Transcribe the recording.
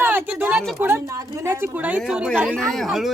की धुण्याची कुडाई चोरी झाली. हळू.